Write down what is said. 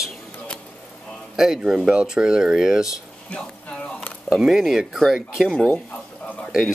Adrian Beltre, there he is. No, not at all. A mini of Craig Kimbrel,